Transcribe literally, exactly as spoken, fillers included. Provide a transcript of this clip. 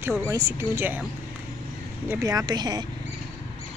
थे और वहीं से क्यों जाए हम जब यहाँ पे हैं।